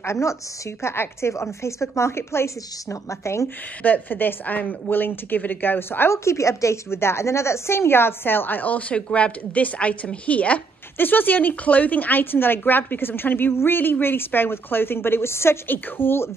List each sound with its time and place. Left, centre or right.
0.0 s a woman's voice: left
3.8 s speech: left